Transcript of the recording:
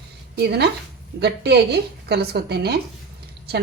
ಇದನ್ನು ಗಟ್ಟಿಯಾಗಿ ಕಲಸ್ಕೊತೇನೆ.